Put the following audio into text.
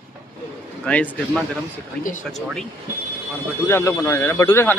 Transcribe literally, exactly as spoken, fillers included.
Guys गर्मा गर्म सिक रही है कचौड़ी और भटूरे हम लोग बनवाने जा रहे हैं। भटूरे खाने।